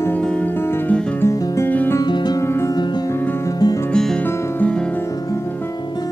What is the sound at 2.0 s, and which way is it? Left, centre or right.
Music, left.